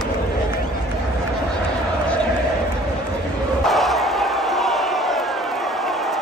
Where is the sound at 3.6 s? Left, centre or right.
Centre.